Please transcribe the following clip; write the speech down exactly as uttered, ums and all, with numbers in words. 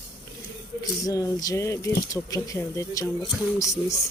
Güzelce bir toprak elde edeceğim. Bakar mısınız?